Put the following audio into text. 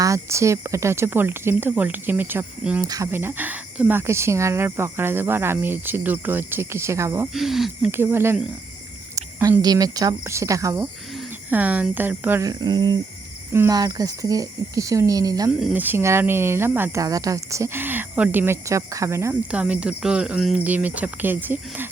হচ্ছে এটা হচ্ছে পোলট্রি ডিম, তো পোলট্রি ডিমের চপ খাবে না, তো মাকে সিঙ্গারার পকোড়া দেবো। আর আমি হচ্ছে দুটো হচ্ছে কিসে খাবো, কী বলে ডিমের চপ, সেটা খাবো। তারপর মার কাছ থেকে কিছু নিয়ে নিলাম, সিঙ্গারা নিয়ে নিলাম। আর দাদাটা হচ্ছে ও ডিমের চপ খাবে না, তো আমি দুটো ডিমের চপ খেয়েছি।